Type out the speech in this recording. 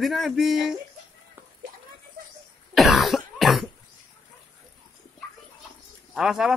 Di. Awas, awas.